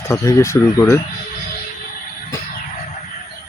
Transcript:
থেকে শুরু করে।